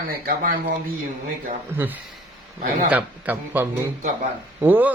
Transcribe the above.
ไหนกลับบ้านพร้อมพี่มึงไม่กลับ ไปมั้ย กลับพร้อมลุง กลับบ้าน โอ้